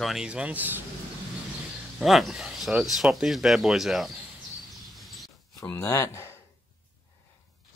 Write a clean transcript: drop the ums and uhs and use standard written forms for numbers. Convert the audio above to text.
Chinese ones. Right, so let's swap these bad boys out. From that.